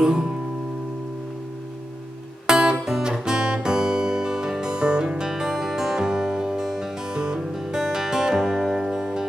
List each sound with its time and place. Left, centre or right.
0.0 s music: centre
2.4 s music: centre